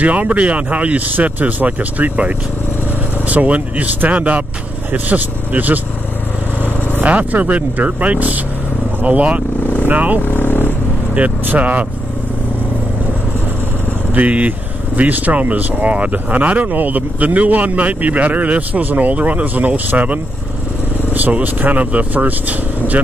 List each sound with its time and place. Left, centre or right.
0.0 s speech: right
10.2 s vehicle: left
11.1 s speech: right
14.1 s speech: right